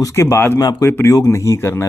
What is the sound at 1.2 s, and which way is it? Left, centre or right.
Speech, left.